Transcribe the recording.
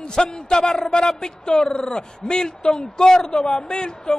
Santa Bárbara, Víctor, Milton Córdoba, Milton.